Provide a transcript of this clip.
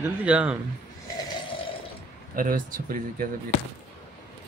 जल्दी जा। अरे बस छपरी से कैसे पी रहा।